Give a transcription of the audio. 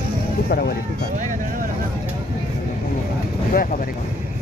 تو سره ولې تو سره دوه خبرې کوم.